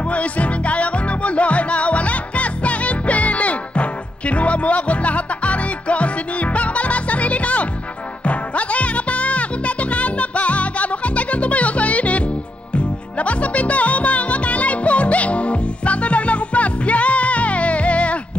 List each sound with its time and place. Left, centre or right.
0.1 s music: left